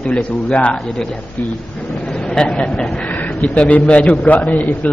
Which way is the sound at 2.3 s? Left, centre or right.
Centre.